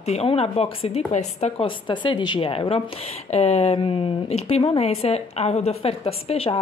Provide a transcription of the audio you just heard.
Una box di questa costa 16 euro. Il primo mese ad offerta speciale.